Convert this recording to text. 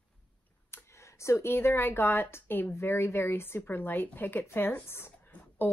So either I got a very, very super light picket fence,